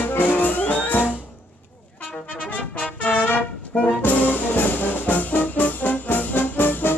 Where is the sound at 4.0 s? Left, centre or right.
Left.